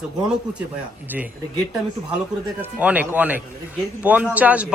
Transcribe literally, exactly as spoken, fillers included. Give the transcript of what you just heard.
গণকুচে ভাইয়া। জি। এটা গেটটা আমি একটু ভালো করে দেখাচ্ছি। অনেক, অনেক। পঞ্চাশ।